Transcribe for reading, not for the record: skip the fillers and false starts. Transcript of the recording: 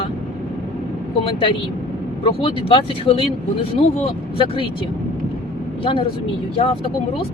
Коментарі. Проходить 20 хвилин, вони знову закриті. Я не розумію. Я в такому розпачі.